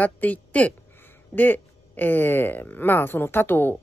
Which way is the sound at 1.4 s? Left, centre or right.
Left.